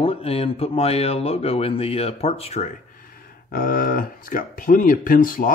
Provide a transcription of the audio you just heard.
On it and put my logo in the parts tray. It's got plenty of pin slots.